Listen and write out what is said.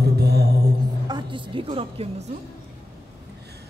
Artist bekor olib kelamiz.